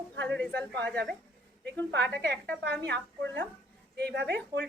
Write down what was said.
ভালো রেজাল্ট পাওয়া যাবে। দেখুন, পাটাকে একটা পা আমি আপ করলাম, এইভাবে হোল্ড।